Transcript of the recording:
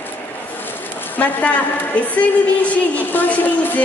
また SMBC 日本シリーズ。